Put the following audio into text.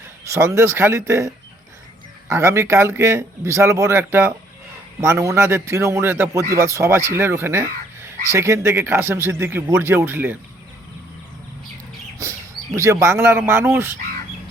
সন্দেশখালিতে আগামীকালকে বিশাল বড় একটা মানে ওনাদের তৃণমূলের একটা প্রতিবাদ সভা ছিলেন ওখানে, সেখান থেকে কাসেম সিদ্দিকী গর্জে উঠলেন, বলছে বাংলার মানুষ।